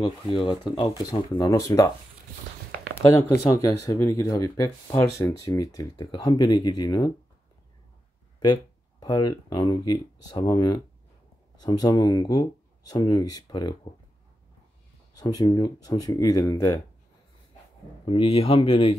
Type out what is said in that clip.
크기가 같은 9개 삼각형 나눴습니다. 가장 큰 삼각형 세 변의 길이 합이 108cm일 때 그 한 변의 길이는 108 나누기 3 하면 3, 3은 9, 3, 6, 28이고 36, 36이 되는데, 그럼 이게 한 변의